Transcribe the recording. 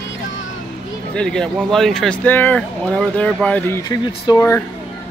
Then you get one Lightning Trace there, one over there by the Tribute Store.